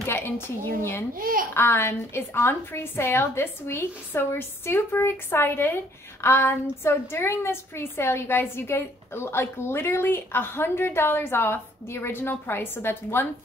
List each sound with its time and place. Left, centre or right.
0.1 s a woman's voice: left